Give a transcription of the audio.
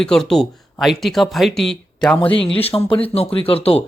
करतो. IT का फायटी, त्यामध्ये इंग्लिश कंपनीत नोकरी करतो.